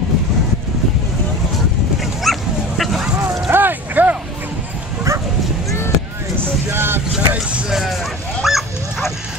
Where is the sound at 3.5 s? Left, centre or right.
Right.